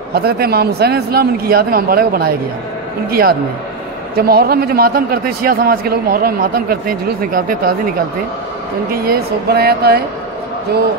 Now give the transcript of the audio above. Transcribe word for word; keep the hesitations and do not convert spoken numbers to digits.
हज़रत इमाम हुसैन अलैहिस्सलाम उनकी याद में इमामबाड़ा को बनाया गया, उनकी याद में। जो मुहर्रम में जो मातम करते हैं, शिया समाज के लोग मुहर्रम में मातम करते हैं, जुलूस निकालते हैं, ताज़ी निकालते हैं, तो उनके ये सोख बनाया जाता है। जो।